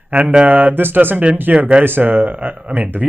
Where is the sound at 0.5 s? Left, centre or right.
Right.